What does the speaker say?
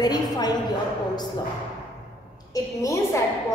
Verifying your Ohm's law. It means that